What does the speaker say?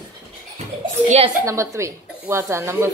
Yes, number 3. Well done, number